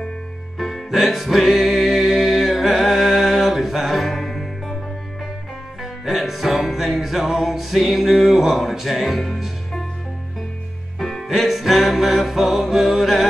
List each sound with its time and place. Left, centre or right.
0.6 s music: centre
5.8 s music: centre
11.0 s music: centre